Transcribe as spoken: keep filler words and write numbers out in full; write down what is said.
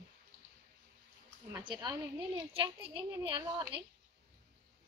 មកចិត្តអើយនេះនេះចេះតិចនេះនេះអឡតនេះ។